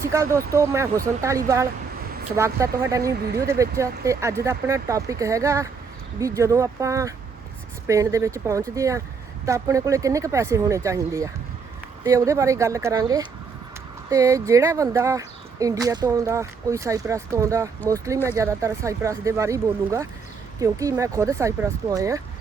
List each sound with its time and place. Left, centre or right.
0.1 s speech: centre
3.0 s speech: right
3.4 s speech: centre